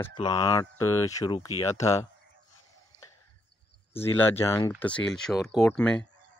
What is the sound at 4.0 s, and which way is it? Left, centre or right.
Speech, centre.